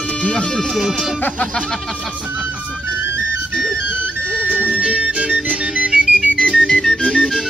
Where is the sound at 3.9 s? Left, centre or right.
Right.